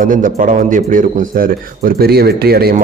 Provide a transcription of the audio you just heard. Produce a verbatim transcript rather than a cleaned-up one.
வந்து இந்த படம் வந்து எப்படி இருக்கும் சார்? ஒரு பெரிய வெற்றி அடையுமா?